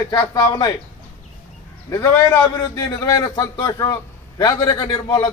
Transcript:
చేస్తా ఉన్నాయి. నిజమైన అభివృద్ధి, నిజమైన సంతోషం పేదరిక నిర్మూలన.